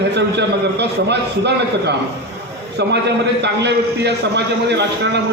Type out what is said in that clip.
ह्याचा विचार न करता समाज सुधारण्याचं काम, समाजामध्ये चांगल्या व्यक्ती या समाजामध्ये राजकारणामध्ये.